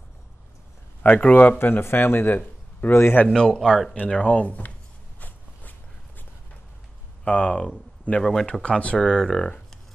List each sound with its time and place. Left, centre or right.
1.0 s speech: left
1.6 s speech: left
3.3 s speech: centre
4.1 s speech: left
5.2 s a sound: left
7.2 s speech: left
8.2 s speech: centre
8.6 s speech: left
8.9 s speech: centre